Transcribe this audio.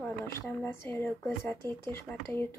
Sajnos nem lesz élő közvetítés, mert a YouTube.